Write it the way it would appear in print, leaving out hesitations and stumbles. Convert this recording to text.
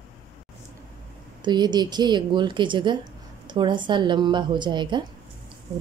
तो ये देखिए, ये गोल के जगह थोड़ा सा लंबा हो जाएगा। और